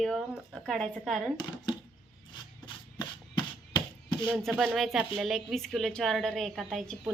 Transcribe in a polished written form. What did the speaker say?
काढायचं कारण लोणचं बनवायचं आपल्याला. एक 20 किलोची ऑर्डर आहे एका ताईची.